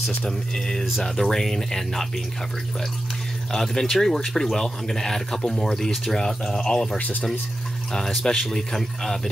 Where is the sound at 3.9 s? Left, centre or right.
Centre.